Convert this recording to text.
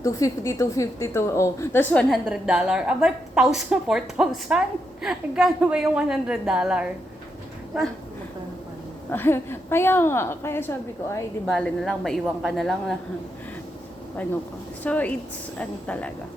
250, 250 to, oh. Tapos $100. Abay, 1,000, 4,000. Gano'n ba yung $100? Magkano pa yun? Kaya nga, kaya sabi ko, ay, di bale na lang, maiwan ka na lang na. Ano ka. So, it's, ano talaga.